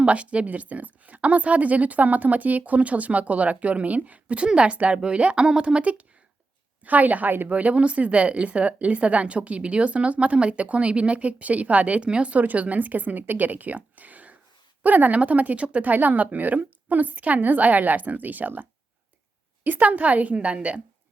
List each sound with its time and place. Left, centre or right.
0.0 s a woman's voice: right
12.0 s a woman's voice: right
12.4 s a woman's voice: right
15.8 s a woman's voice: right